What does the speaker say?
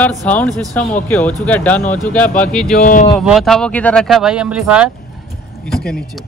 यार sound system okay हो चुका है, डन हो चुका है। बाकी जो वो था वो किधर रखा है भाई एम्पलीफायर? इसके नीचे।